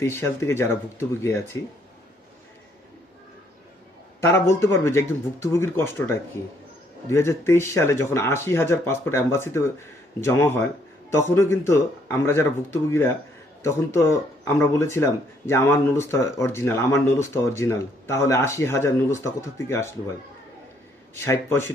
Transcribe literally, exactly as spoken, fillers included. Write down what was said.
তেইশ সাল থেকে যারা ভুক্তভোগী আছি, তারা বলতে পারবে যে একজন ভুক্তভোগীর কষ্টটা কি। দুই হাজার তেইশ সালে যখন আশি হাজার পাসপোর্ট অ্যাম্বাসিতে জমা হয়, তখনও কিন্তু আমরা যারা ভুক্তভোগীরা, তখন তো আমরা বলেছিলাম যে আমার নুলস্তা অরিজিনাল, আমার নুলস্তা অরিজিনাল। তাহলে আশি হাজার নুলস্তা কোথা থেকে আসলো ভাই? ষাট পঁয়ষট্টি।